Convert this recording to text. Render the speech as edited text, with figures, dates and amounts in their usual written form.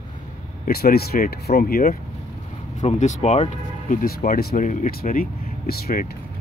It's very straight from here, from this part to this part, it's very straight.